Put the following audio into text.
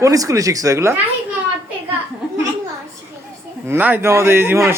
কোন স্কুলে শিখছো এগুলা? না, আমাদের এই জীবনে।